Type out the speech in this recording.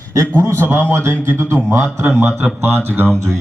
એ કુરુ સભામાં જઈને કીધું તું માત્ર ને માત્ર 5 ગામ જોઈએ.